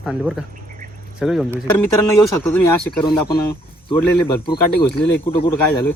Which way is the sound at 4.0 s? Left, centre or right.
Centre.